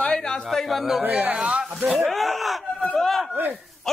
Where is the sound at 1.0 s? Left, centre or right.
Right.